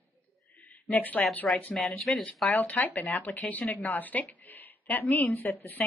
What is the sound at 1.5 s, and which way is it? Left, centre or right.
Speech, centre.